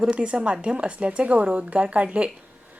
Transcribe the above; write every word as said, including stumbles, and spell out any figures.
जागृतीचं माध्यम असल्याचे गौरवोद्गार काढले.